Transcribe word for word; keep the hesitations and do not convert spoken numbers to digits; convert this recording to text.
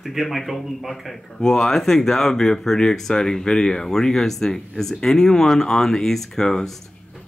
To get my golden Buckeye card. Well, I think that would be a pretty exciting video. What do you guys think? Is anyone on the East Coast